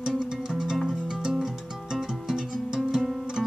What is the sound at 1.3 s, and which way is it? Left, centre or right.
Music, centre.